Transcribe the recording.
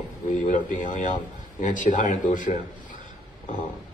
我有点病殃殃的。你看其他人都是，啊。